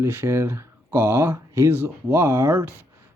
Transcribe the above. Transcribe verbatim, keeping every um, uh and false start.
চল্লিশের ক, his words.